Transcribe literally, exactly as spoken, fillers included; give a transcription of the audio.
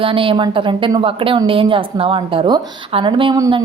కానీ ఏమంటారంటే, నువ్వు అక్కడే ఉండి ఏం చేస్తున్నావు అంటారు. అనడం ఏముందండి.